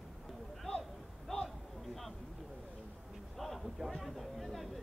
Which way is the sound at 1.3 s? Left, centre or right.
Centre.